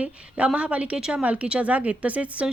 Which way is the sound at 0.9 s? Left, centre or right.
Centre.